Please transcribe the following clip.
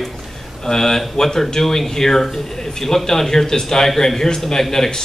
What they're doing here, if you look down here at this diagram, here's the magnetic